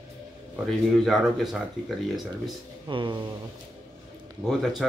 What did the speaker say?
और इन औजारों के साथ ही करी है सर्विस। बहुत अच्छा।